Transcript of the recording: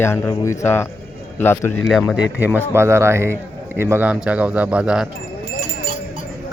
हंडरगुळीचा लातूर जिल्ह्यामध्ये फेमस बाजार आहे. हे बघा आमच्या गावचा बाजार.